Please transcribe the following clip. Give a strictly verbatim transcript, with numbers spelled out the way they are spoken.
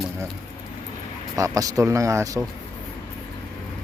Mga papastol ng aso.